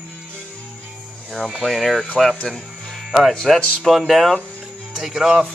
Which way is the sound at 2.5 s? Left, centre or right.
Centre.